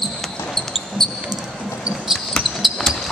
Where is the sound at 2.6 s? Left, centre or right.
Centre.